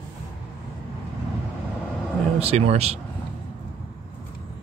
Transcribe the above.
Yeah, I've seen worse.